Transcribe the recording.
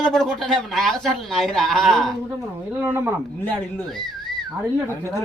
పడుకుంటానే నా ఎగసార్లు నాయరా. మనం ఇల్లు ఉండం మనం. ఇల్లు ఆడ ఇల్లు. ఆడ ఇల్లు.